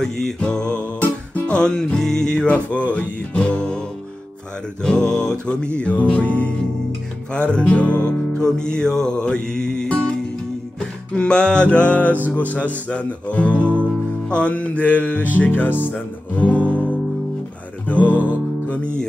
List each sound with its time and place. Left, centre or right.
0.4 s music: centre
4.8 s speech: centre
8.4 s music: centre
11.1 s speech: centre; by 15.7 s left
15.9 s music: left
17.8 s music: left